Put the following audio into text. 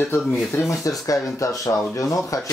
Это Дмитрий, мастерская Винтаж Аудио. Но хочу